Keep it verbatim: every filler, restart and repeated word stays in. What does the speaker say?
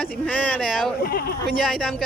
สิบห้า แล้ว คุณยายทำ